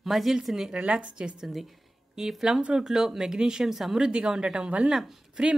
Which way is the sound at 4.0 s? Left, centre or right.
Centre.